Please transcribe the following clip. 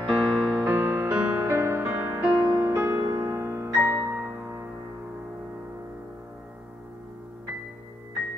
(no speech)